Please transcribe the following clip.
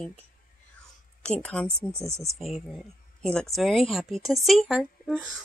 I think Constance is his favorite. He looks very happy to see her.